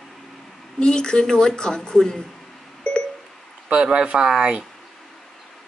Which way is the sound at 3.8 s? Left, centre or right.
Right.